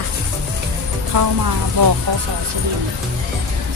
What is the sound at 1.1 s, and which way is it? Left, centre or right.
Speech, right.